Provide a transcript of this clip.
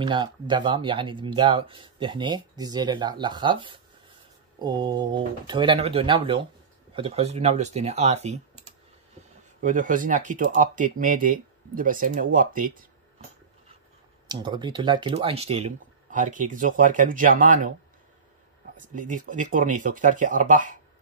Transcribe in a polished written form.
ܕܡܝܢܐ devam، ܝܥܢܝ ܕܗܢܐ، ܕܙܠܗ ܠܟܦ. ܘܬܘܝܠܢ ܥܘܕܘ ܢܘܠܘ، ܚܕ ܟܚܘܙܝܬܘ ܢܘܠܘ ܣܬܢܐ ܐܬܝ. ܥܘܕܘ ܚܘܙܝܢܐ ܟܝܬܘ update ܡܝܕܐ، ܕܒܥ ܣܝܡܢܐ ܐܘ update. ܟܥܒܪܝܬܘ ܠܗܪܟܐ ܠܘ Einstellung، ܗܪܟܐ ܓܙܘܟܘ ܗܪܟܐ ܠܘ ܓܡܢܘ ܕܝ ܩܘܪܢܝܬܘ، ܟܝܬ ܗܪܟܐ ܐܪܒܥ